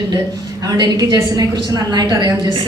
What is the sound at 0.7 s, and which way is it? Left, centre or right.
A woman's voice, right.